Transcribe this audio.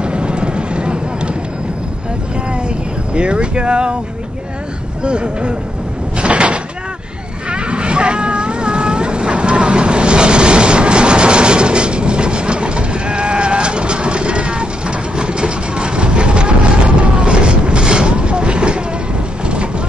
Okay. Here we go. Here we go.